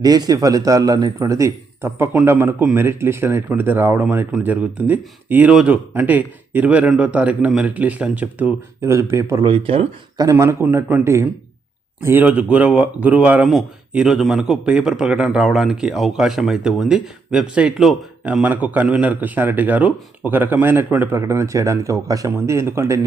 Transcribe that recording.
DSC ఫలితాలు అనేటువంటిది తప్పకుండా మనకు మెరిట్ లిస్ట్ అనేటువంటిది రావడం అనేటువంటి జరుగుతుంది. ఈరోజు అంటే 22వ తారీఖున మెరిట్ లిస్ట్ అని చెప్తూ ఈరోజు పేపర్లో ఇచ్చారు. కానీ మనకు ఉన్నటువంటి ఈరోజు గురువారము ఈరోజు మనకు పేపర్ ప్రకటన రావడానికి అవకాశం అయితే ఉంది. వెబ్సైట్లో మనకు కన్వీనర్ కృష్ణారెడ్డి గారు ఒక రకమైనటువంటి ప్రకటన చేయడానికి అవకాశం ఉంది. ఎందుకంటే